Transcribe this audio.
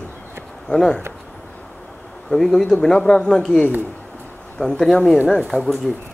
है ना। कभी कभी तो बिना प्रार्थना किए ही, तो अंतर्यामी है ना ठाकुर जी।